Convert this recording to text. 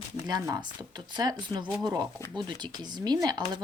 Для нас. Тобто це з нового року будуть якісь зміни, але